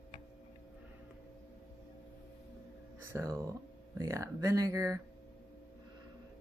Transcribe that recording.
So we got vinegar.